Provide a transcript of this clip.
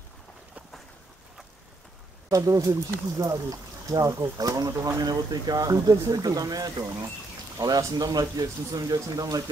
Tam to se vyčistit vzadu. Nějako. Ale ono to hlavně neodtejká, no to tam je to, no. Ale já jsem tam letěl, jak jsem viděl, jak jsem tam letěl.